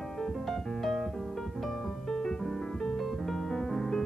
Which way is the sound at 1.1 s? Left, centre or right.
Centre.